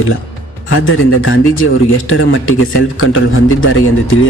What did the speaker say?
ಆದ್ದರಿಂದ ಗಾಂಧೀಜಿಯವರು ಎಷ್ಟರ ಮಟ್ಟಿಗೆ ಸೆಲ್ಫ್ ಕಂಟ್ರೋಲ್ ಹೊಂದಿದ್ದಾರೆ ಎಂದು ತಿಳಿಯಲು.